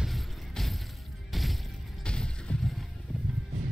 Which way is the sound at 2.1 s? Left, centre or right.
Centre.